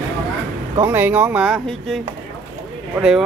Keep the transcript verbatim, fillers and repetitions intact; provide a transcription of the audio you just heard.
Con này ngon mà, Hitachi. Có điều.